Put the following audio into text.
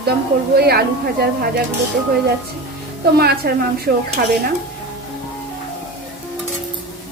দম করবো। এই আলু ভাজার ভাজাগুলো তো হয়ে যাচ্ছে, তো মাছ আর মাংস খাবে না।